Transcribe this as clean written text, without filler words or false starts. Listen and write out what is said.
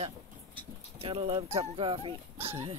Gotta love a cup of coffee.